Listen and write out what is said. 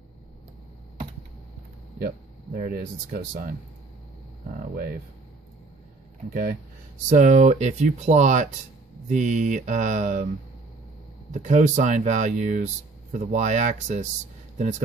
Yep, there it is. It's cosine wave. Okay, so if you plot the cosine values for the y-axis, then it's